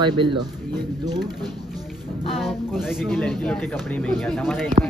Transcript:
भाई बिल लो। ये दो। क्योंकि लड़की लोग के कपड़े महंगे आते हैं हमारा इतना।